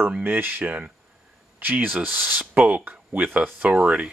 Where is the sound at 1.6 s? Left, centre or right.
Right.